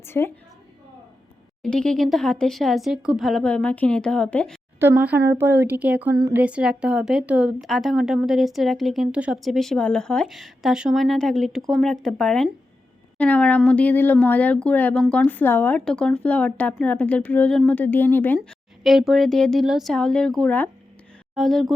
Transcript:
এটিকে কিন্তু হাতের সাহায্যে খুব ভালোভাবে মাখিয়ে নিতে হবে। তো মাখানোর পর ওইটিকে এখন রেস্টে রাখতে হবে। তো আধা ঘন্টার মধ্যে রেস্টে রাখলে কিন্তু সবচেয়ে বেশি ভালো হয়। তার সময় না থাকলে একটু কম রাখতে পারেন। এখানে আমার আম্মু দিয়ে দিল ময়দার গুঁড়া এবং কর্নফ্লাওয়ার। তো কর্নফ্লাওয়ারটা আপনারা আপনাদের প্রয়োজন মতো দিয়ে নেবেন। এরপরে দিয়ে দিল চাউলের গুঁড়া। চাউলের।